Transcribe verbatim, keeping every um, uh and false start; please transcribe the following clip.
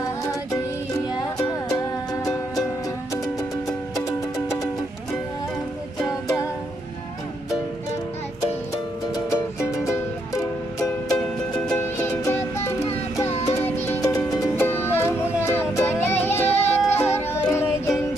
Kebahagiaan. Aku coba Namun apa daya teroreng.